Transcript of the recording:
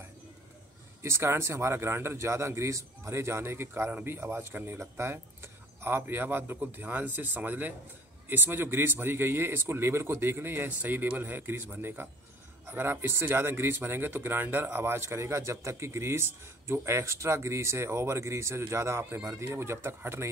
इस कारण से हमारा ग्राइंडर ज़्यादा ग्रीस भरे जाने के कारण भी आवाज़ करने लगता है। आप यह बात बिल्कुल ध्यान से समझ लें। इसमें जो ग्रीस भरी गई है इसको लेवल को देख लें, यह सही लेवल है ग्रीस भरने का। अगर आप इससे ज़्यादा ग्रीस भरेंगे तो ग्राइंडर आवाज़ करेगा जब तक कि ग्रीस जो एक्स्ट्रा ग्रीस है, ओवर ग्रीस है, जो ज़्यादा आपने भर दी है, वो जब तक हट नहीं।